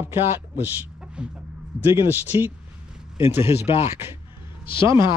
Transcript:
Bobcat was digging his teeth into his back. Somehow.